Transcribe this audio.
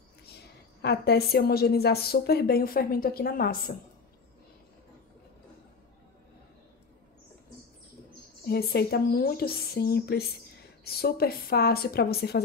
Até se homogeneizar super bem o fermento aqui na massa. Receita muito simples, super fácil pra você fazer.